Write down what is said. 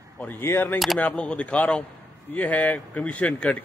और ये अर्निंग जो मैं आप लोगों को दिखा रहा हूँ ये है कमीशन कट।